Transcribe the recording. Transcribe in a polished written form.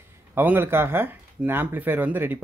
அவங்களுக்காக இந்த ஆம்ப்ளிஃபையர் வந்து ரெடி.